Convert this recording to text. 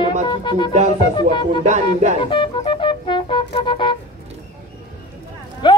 Na Matutu dancers wako ndani ndani.